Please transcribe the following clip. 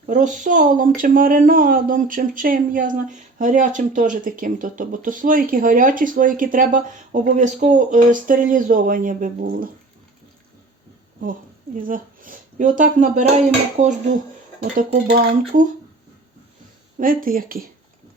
Розсолом чи маринадом, чим, я знаю, гарячим теж таким, то, бо то слоїки гарячі, слоїки треба обов'язково стерилізовані би були. О, і отак набираємо кожну отаку банку. Видите, які?